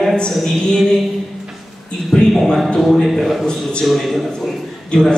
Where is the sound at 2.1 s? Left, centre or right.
Centre.